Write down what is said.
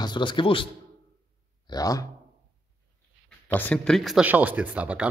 Hast du das gewusst? Ja. Das sind Tricks, da schaust jetzt aber ganz.